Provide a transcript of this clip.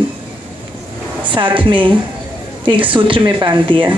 साथ में एक सूत्र में बांध दिया।